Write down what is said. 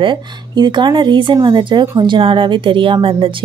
இதுக்கான ரீசன் வந்துட்டு கொஞ்ச நாளாகவே தெரியாமல் இருந்துச்சு.